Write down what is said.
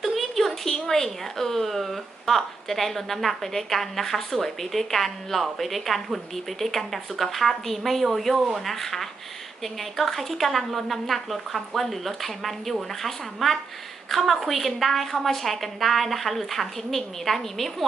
ต้องรีบโยนทิ้งอะไรอย่างเงี้ยเออ ก็จะได้ลดน้ำหนักไปด้วยกันนะคะ สวยไปด้วยกันหล่อไปด้วยกันหุ่นดีไปด้วยกันแบบสุขภาพดีไม่โยโย่นะคะ ยังไงก็ใครที่กำลังลดน้ำหนักลดความอ้วนหรือลดไขมันอยู่นะคะ สามารถเข้ามาคุยกันได้เข้ามาแชร์กันได้นะคะ หรือถามเทคนิคหมีได้หมีไม่ห่วง